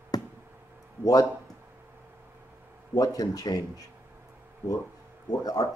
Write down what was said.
What can change?